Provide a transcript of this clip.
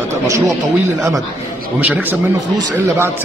مشروع طويل الأمد ومش هنكسب منه فلوس الا بعد.